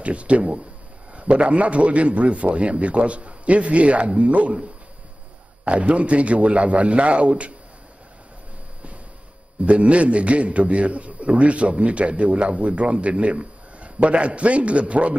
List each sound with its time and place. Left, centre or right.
0.0 s a man's voice: right
5.7 s a man's voice: right
9.7 s a man's voice: right